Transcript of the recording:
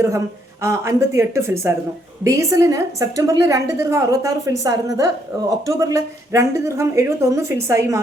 ദിർഹം 58 fils ആയിരുന്നു. ഡീസലിന് സെപ്റ്റംബറിൽ 2 ദിർഹം 66 ഫിൽസ് ആയിരുന്നത് ഒക്ടോബറിൽ 2 ദിർഹം 71 ഫിൽസായി.